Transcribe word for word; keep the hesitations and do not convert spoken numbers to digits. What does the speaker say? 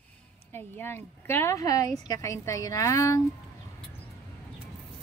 Ayan guys, kakain tayo ng